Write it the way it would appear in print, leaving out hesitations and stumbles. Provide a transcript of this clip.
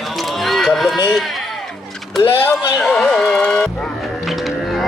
ครับลูกนี้ แล้วไงโอ้โห